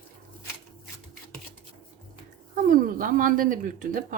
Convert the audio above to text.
Hamurumuzdan mandalina büyüklüğünde